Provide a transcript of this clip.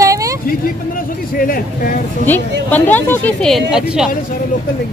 जी जी, 1500 की सेल है। जी, 1500 की सेल। अच्छा। सारा लोकल नहीं।